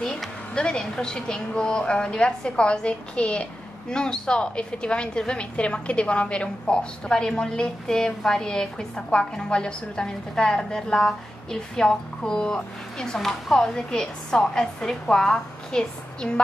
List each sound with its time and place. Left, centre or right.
0.6 s a woman's voice: centre